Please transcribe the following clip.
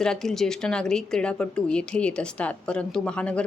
परिसरातील ज्येष्ठ नागरिक, क्रीडापटू येथे येत असतात. परंतु महानगर.